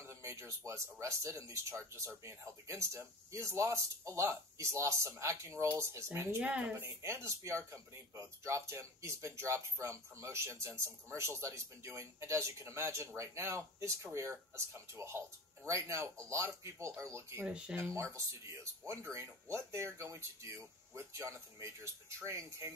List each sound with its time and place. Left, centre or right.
0.0 s speech: right
6.4 s speech: centre
6.7 s speech: right
17.5 s speech: centre
17.7 s speech: right